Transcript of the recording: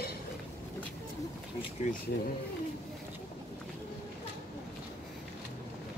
Nu ska vi se.